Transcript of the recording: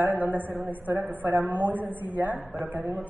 En donde hacer una historia que fuera muy sencilla, pero que al mismo